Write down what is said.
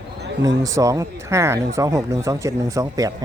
125 126 127 128